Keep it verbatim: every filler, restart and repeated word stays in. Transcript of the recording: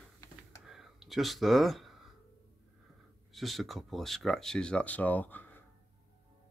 Just there, just a couple of scratches, that's all.